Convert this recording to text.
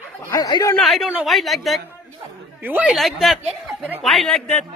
I don't know why like that. You why like that? Why like that?